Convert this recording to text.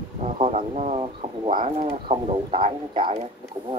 Kho lạnh nó không hiệu quả, nó không đủ tải nó chạy, nó cũng.